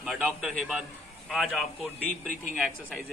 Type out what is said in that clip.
मैं डॉक्टर हेमंत आज आपको deep breathing exercise.